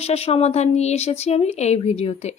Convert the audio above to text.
সমাধান নিয়ে এসেছি আমি এই ভিডিওতে।